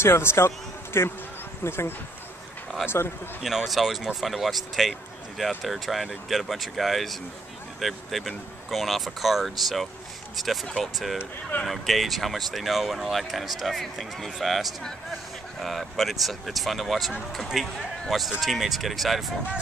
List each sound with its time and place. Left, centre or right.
0.0 s a man's voice: left
2.7 s a sound: centre
3.4 s speech: centre